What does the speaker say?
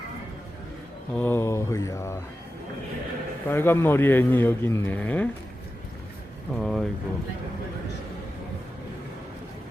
어야, 빨간 머리 애니 여기 있네. 어이구.